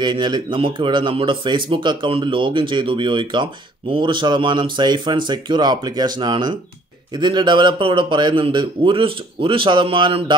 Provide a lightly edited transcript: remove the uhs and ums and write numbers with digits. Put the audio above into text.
കഴിഞ്ഞാൽ നമുക്കിവിടെ നമ്മുടെ Facebook account login ചെയ്ത് ഉപയോഗിക്കാം. 100% safe and secure ആപ്ലിക്കേഷനാണ്. ഇതിന്റെ ഡെവലപ്പർ ഇവിടെ പറയുന്നുണ്ട് 1%